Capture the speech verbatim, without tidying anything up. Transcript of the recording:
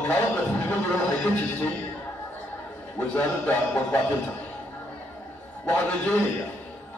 Wakaaladda filimaduna waxay ka jirtay wasaaradda warfaafinta. Waxaan rajaynayaa.